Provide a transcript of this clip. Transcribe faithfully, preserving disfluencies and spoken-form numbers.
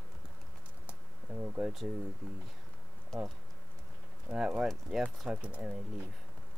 Then we'll go to the, oh, that right, you have to type in M A leave.